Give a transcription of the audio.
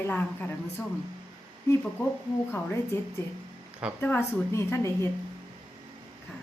ลางค่ะท่านผู้ชม มีประกบคู่เขาเลย77 ครับ แต่ว่าสูตรนี้ท่านได้เฮ็ดค่ะ